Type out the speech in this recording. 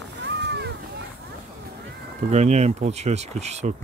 Погоняем полчасика, часок.